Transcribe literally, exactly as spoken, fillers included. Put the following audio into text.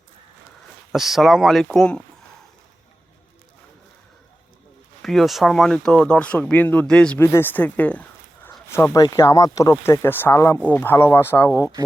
আসসালামু আলাইকুম প্রিয় সম্মানিত দর্শক বিন্দু, দেশ বিদেশ থেকে সবাইকে আমার তরফ থেকে সালাম ও ভালোবাসা ও।